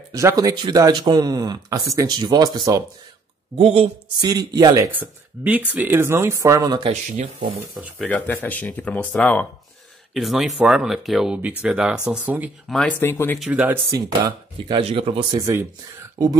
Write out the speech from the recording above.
Já a conectividade com assistente de voz, pessoal, Google, Siri e Alexa. Bixby, eles não informam na caixinha, como deixa eu pegar até a caixinha aqui para mostrar, ó. Eles não informam, né, porque o Bixby é da Samsung, mas tem conectividade sim, tá? Fica a dica para vocês aí. O